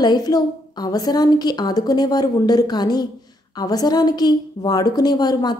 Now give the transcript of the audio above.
లైఫ్లో అవసరానికి ఆదుకునేవారు ఉండరు, కానీ అవసరానికి వాడుకునేవారు మాత్రం.